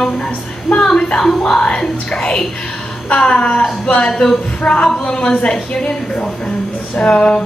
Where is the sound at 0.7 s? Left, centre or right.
Centre.